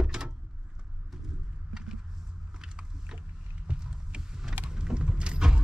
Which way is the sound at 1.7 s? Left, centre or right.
Centre.